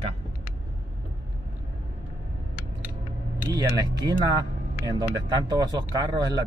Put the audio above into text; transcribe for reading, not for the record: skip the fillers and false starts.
Y en la esquina, en donde están todos esos carros, es la